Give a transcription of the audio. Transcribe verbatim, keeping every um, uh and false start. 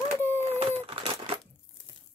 It.